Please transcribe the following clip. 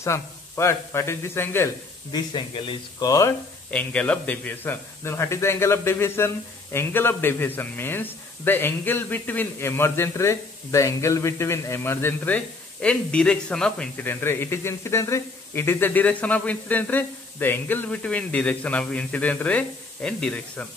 What is this angle? This angle is called angle of deviation. Then what is the angle of deviation? Angle of deviation means the angle between emergent ray, the angle between emergent ray and direction of incident ray. It is incident ray, it is the direction of incident ray, the angle between direction of incident ray and direction.